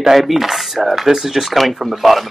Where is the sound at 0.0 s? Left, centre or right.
Centre.